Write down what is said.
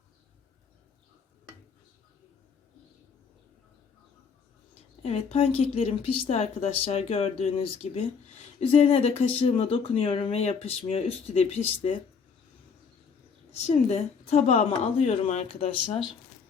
Evet, pankeklerim pişti arkadaşlar, gördüğünüz gibi. Üzerine de kaşığımla dokunuyorum ve yapışmıyor. Üstü de pişti. Şimdi tabağıma alıyorum arkadaşlar.